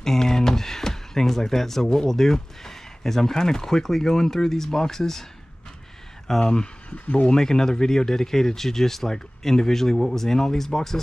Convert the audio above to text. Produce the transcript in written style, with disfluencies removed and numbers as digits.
And things like that. So what we'll do is I'm kind of quickly going through these boxes, but we'll make another video dedicated to just like individually what was in all these boxes.